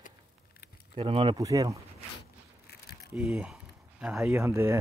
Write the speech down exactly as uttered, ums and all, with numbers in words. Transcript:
Pero no le pusieron. Y ahí es donde